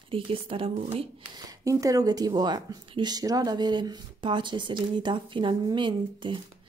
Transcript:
Richiesta da voi. L'interrogativo è: riuscirò ad avere pace e serenità finalmente?